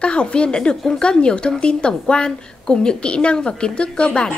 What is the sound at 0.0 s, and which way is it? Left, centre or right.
A woman's voice, centre.